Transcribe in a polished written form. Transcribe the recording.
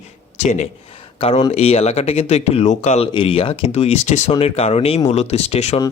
চেনে, কারণ এই এলাকাটা কিন্তু একটি লোকাল এরিয়া, কিন্তু স্টেশনের কারণেই মূলত স্টেশন।